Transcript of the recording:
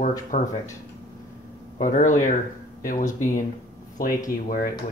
Works perfect. But earlier it was being flaky where it would